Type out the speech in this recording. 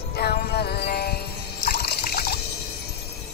Down the lane.